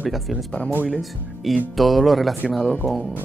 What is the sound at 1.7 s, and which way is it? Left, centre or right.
Speech, centre.